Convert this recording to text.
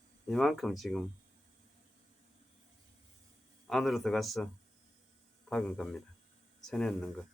이만큼 지금 안으로 들어가서 박은 겁니다. 쳐냈는 거.